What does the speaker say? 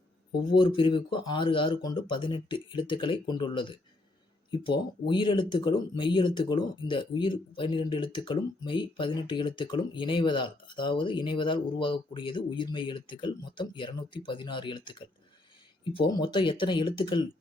ஒவ்வொரு பிரிவுக்கும் 6 6 கொண்டு 18 எழுத்துக்களை கொண்டுள்ளது. இப்போது உயிரெழுத்துக்களும் மெய்யெழுத்துக்களும், இந்த உயிர் 12 எழுத்துக்களும் மெய் 18 எழுத்துக்களும் இணைவதால், அதாவது இணைவதால் உருவாகக்கூடியது உயிர்மெய் எழுத்துக்கள். மொத்தம் 216 எழுத்துக்கள். இப்போது மொத்தம் எத்தனை எழுத்துக்கள்?